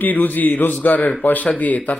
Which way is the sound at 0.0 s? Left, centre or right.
Left.